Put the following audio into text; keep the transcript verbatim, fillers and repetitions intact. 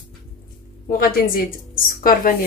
وغادي نزيد سكر فانيلا.